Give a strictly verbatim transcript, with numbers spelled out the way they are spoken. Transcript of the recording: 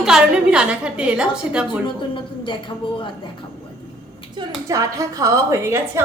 কারণে আমি রানাঘাটে এলাম সেটা বলবো। নতুন নতুন দেখাবো আর দেখাবো। চলুন, চা টা খাওয়া হয়ে গেছে।